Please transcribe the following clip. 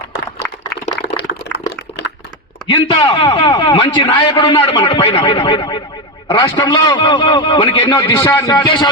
ఇంత మంచి నాయకుడు ఉన్నాడు మనకు పైన. రాష్ట్రంలో మనకి ఎన్నో దిశా నిర్దేశాలు.